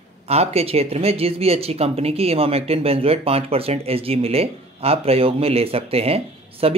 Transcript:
आपके क्षेत्र में जिस भी अच्छी कंपनी की emamectin benzoate 5% SG मिले आप प्रयोग में ले सकते हैं। सभी।